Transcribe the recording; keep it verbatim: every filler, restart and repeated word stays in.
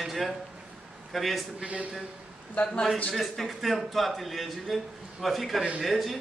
Legea care este primită. Dar noi respectăm toate legile, la fiecare lege.